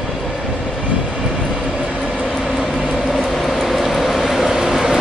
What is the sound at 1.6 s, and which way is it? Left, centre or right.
Train, centre.